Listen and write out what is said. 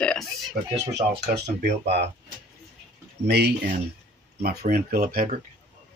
This. But this was all custom built by me and my friend Philip Hedrick.